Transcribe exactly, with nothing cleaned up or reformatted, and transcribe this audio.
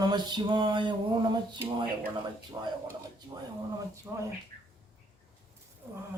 நம சிவாய, ஓம் நம சிவாய, ஓம் நம சிவாய, ஓம் நம சிவாய, ஓம் நம சிவாய.